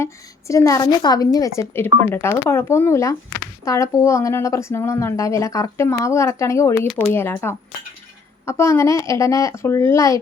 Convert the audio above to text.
ഇച്ചിരി നിറഞ്ഞ് കവിഞ്ഞ് വെച്ച് ഇരിപ്പുണ്ട് കേട്ടോ. അത് കുഴപ്പമൊന്നുമില്ല, താഴെ പോവോ അങ്ങനെയുള്ള പ്രശ്നങ്ങളൊന്നും ഉണ്ടാവില്ല. കറക്റ്റ് മാവ് കറക്റ്റാണെങ്കിൽ ഒഴുകി പോയില്ല കേട്ടോ. അപ്പോൾ അങ്ങനെ ഇടനെ ഫുള്ളായിട്ട്.